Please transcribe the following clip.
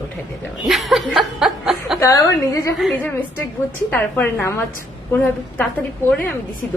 উঠাই দিয়ে যাওয়া। তারপর নিজে যখন নিজের মিস্টেক বুঝছি, তারপরে নামাজ কোনোভাবে তাড়াতাড়ি পড়ে আমি দিছি।